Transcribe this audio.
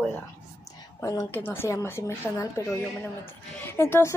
Juega. Bueno, aunque no se llama así mi canal, pero yo me lo metí. Entonces.